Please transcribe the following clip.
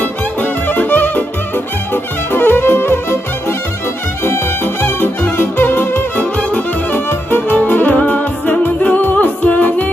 Lasă, mândru, să ne